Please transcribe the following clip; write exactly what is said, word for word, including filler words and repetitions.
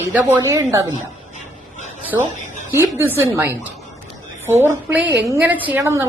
ചെയ്ത പോലെ ഉണ്ടാവില്ല. So keep this in mind. Foreplay എങ്ങനെ ചെയ്യണം.